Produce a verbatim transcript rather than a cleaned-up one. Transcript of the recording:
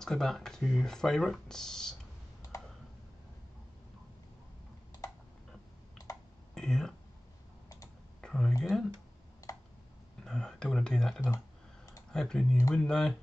Let's go back to favorites. Yeah. Try again. No, I don't want to do that, did I? Open a new window.